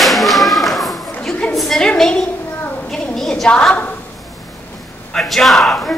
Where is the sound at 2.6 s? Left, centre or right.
Left.